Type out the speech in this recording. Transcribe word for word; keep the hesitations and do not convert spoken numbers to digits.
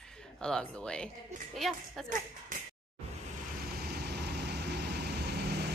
along the way. But yeah, let's go.